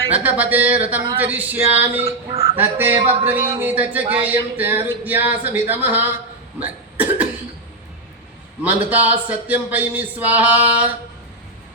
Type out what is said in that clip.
వ్రతపతే వ్రతం చరిష్యామి తత్తే బ్రవీమి తచ్చ కేయం తేరుద్యా సమితమః మనతా సత్యం పైమి స్వాహా.